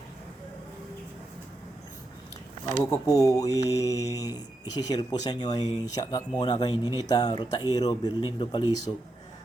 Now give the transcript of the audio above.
Bago ko po i-share po sa inyo ay shoutout muna kay Ninita Rotairo Berlindo Palisok.